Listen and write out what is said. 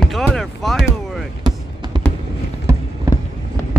Color fireworks.